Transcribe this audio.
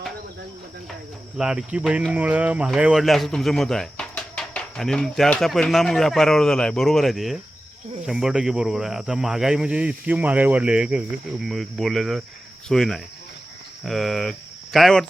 लाडकी बहीणमुळं महागाई वाढली असं तुमचं मत आहे आणि त्याचा परिणाम व्यापारावर झाला आहे, बरोबर आहे ते 100% बरोबर आहे. आता महागाई म्हणजे इतकी महागाई वाढली आहे की बोलायचं सोय नाही. काय वाटतं?